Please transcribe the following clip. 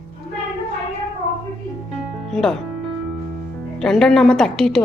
ഉണ്ടോ? രണ്ടെണ്ണം അമ്മ തട്ടിയിട്ട്.